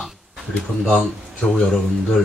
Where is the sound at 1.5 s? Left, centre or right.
Centre.